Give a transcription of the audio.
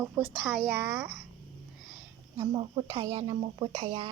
Buddhāya. Namo buddhāya, namo buddhāya.